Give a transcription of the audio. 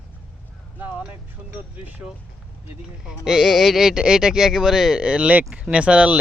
না, অনেক সুন্দর দৃশ্য। এদিকে এইটা কি একেবারে লেক, ন্যাচারাল?